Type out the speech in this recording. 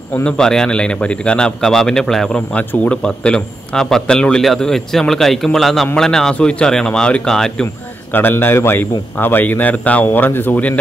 ഒന്നും പറയാനില്ല അതിനെ പറ്റിയിട്ട്. കാരണം ആ കബാബിന്റെ ഫ്ലേവറും ആ ചൂട് പത്തലും ആ പത്തലിനുള്ളിൽ അത് വെച്ച് നമ്മൾ കഴിക്കുമ്പോൾ അത് നമ്മൾ തന്നെ ആസ്വദിച്ചറിയണം. ആ ഒരു കാറ്റും കടലിന്റെ ആ ഒരു വൈബും ആ വൈകുന്നേരത്തെ ആ ഓറഞ്ച് സൂര്യന്റെ.